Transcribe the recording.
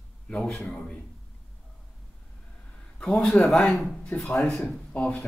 Lovsynger vi. Korset er vejen til frelse og opstandelse.